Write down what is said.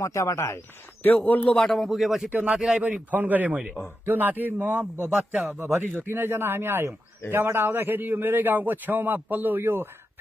म त्यहाँबाट आएँ। त्यो ओल्लो बाटोमा पुगेपछि त्यो नातिलाई पनि फोन गरेँ मैले। त्यो नाति, म, बच्चा भतिजो तिनैजना हामी आयौँ। त्यहाँबाट आउँदाखेरि यो मेरै गाउँको छेउमा पल्लो यो।